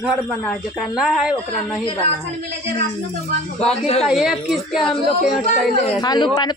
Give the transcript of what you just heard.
घर बना है, जकरा ना है ओकरा नहीं बना है। बाकी का एक किस्त के हम लोग के अटकैले है। आलू पानी।